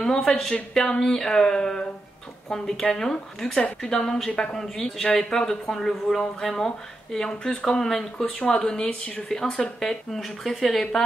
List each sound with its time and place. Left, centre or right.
0.0 s speech: centre